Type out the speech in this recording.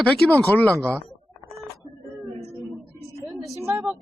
벗기면 걸을란가? 그런데 신발 벗.